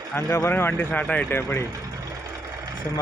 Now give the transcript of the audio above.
அங்கே பாருங்க வண்டி ஸ்டார்ட் ஆகிட்டு எப்படி சும்மா.